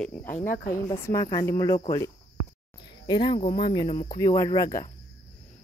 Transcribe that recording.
Alina akayimba Simaaka Ndi Mulokole, era ng'omwami ono mukubi wa ragga.